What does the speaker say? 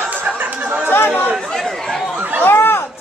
Laura!